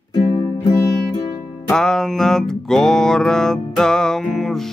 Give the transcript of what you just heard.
А над городом.